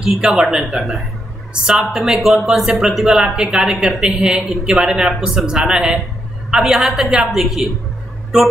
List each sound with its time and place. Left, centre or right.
0.2 s speech: centre